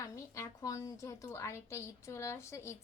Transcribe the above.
আমি এখন যেহেতু আরেকটা ঈদ চলে আসছে, ঈদ।